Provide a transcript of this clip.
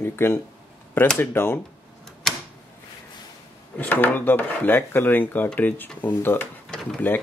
You can press it down. Install the black color ink cartridge on the black.